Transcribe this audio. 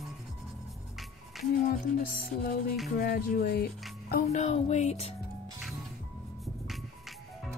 And we want them to slowly graduate. Oh no, wait.